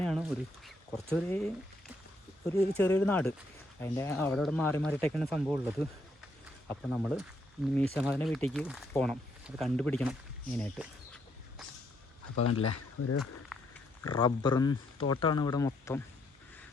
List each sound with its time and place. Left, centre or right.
0.0 s speech: centre
2.5 s speech: centre
9.6 s a sound: centre
12.4 s speech: left
13.5 s dog: centre
14.0 s speech: centre